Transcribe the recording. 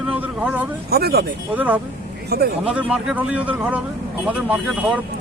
ওদের ঘর হবে। হবে কবে? ওদের হবে। হবে। আমাদের মার্কেট হলেই ওদের ঘর হবে। আমাদের মার্কেট হওয়ার।